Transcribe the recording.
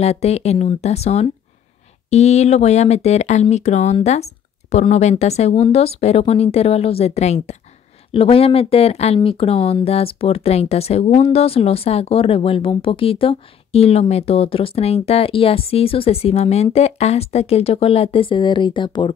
En un tazón y lo voy a meter al microondas por 90 segundos, pero con intervalos de 30. Lo voy a meter al microondas por 30 segundos, lo saco, revuelvo un poquito y lo meto otros 30 y así sucesivamente hasta que el chocolate se derrita por